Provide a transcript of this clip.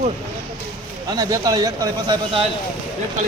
અને 42, 41, 50, 50, 41.